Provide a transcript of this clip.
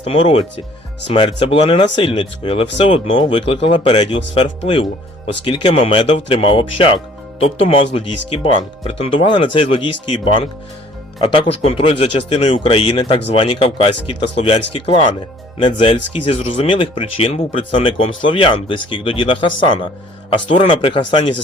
Році. Смерть ця була не насильницькою, але все одно викликала переділ сфер впливу, оскільки Мамедов тримав общак, тобто мав злодійський банк. Претендували на цей злодійський банк, а також контроль за частиною України так звані кавказькі та слов'янські клани. Недзельський зі зрозумілих причин був представником слов'ян, близьких до діда Хасана, а створена при Хасані.